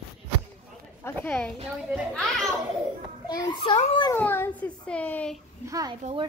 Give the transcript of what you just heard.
Okay. No, we did it. Ow! And someone wants to say hi, but we're